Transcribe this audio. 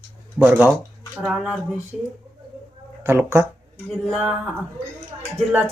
बरगाव. राहणार भेशी. तालुका? जिल्हा.